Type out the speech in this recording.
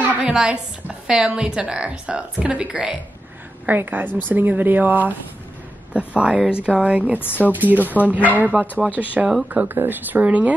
Having a nice family dinner, so it's gonna be great. All right guys, I'm sending a video off. The fire's going. It's so beautiful in here. About to watch a show. Coco's just ruining it.